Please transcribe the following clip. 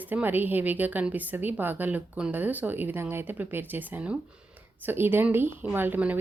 మరీ హెవీగా కనిపిస్తుంది, బాగా లుక్ ఉండదు. సో ఈ విధంగా అయితే ప్రిపేర్ చేశాను. సో ఇదండి ఇవాళ మన.